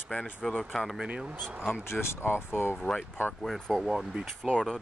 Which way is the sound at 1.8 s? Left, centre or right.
Left.